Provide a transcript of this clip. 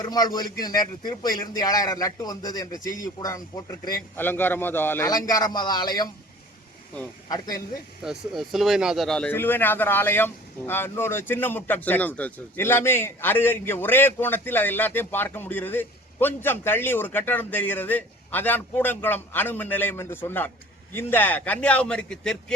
பெருமாள் கோயிலுக்கு நேற்று திருப்பதியிலிருந்து 7000 லட்டு வந்தது என்ற செய்தியை கூட நான் போட்டிருக்கிறேன். அலங்காரமாத ஆலயம். அலங்காரமாத ஆலயம். அடுத்து என்னது? சிலுவைநாதர் ஆலயம். சிலுவைநாதர் ஆலயம், இன்னொரு சின்ன முட்டம் சர்ச். எல்லாமே அருகே இங்கே ஒரே கோணத்தில் அது எல்லாத்தையும் பார்க்க முடிகிறது. கொஞ்சம் தள்ளி ஒரு கட்டடம் தெரிகிறது, அதான் கூடங்குளம் அணுமின் நிலையம் என்று சொன்னார். இந்த கன்னியாகுமரிக்கு தெற்கே.